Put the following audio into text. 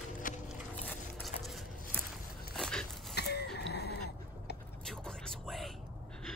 Two clicks away.